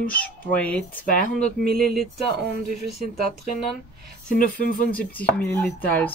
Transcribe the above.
Spray 200 Milliliter und wie viel sind da drinnen? Sind nur 75 Milliliter.